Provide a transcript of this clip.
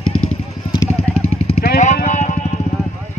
चौथा।